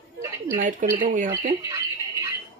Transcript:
Night कर लेता हूँ यहाँ पे।